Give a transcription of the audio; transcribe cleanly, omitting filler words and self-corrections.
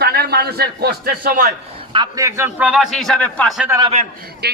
স্থানের মানুষের কষ্টের সময় আপনি একজন প্রবাসী হিসাবে পাশে দাঁড়াবেন। এই।